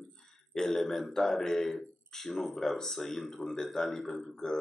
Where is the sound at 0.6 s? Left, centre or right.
Centre.